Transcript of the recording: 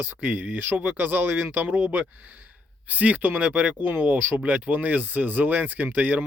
В Києві. І що б ви казали, він там робить? Всі, хто мене переконував, що, блядь, вони з Зеленським та Єрмаком.